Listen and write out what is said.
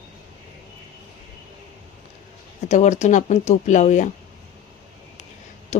आता वरतून आपण तूप लावूया.